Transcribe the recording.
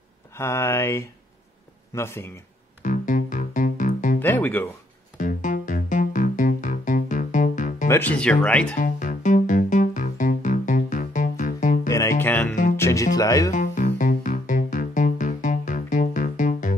High, nothing. There we go. Much easier, right? And I can change it live.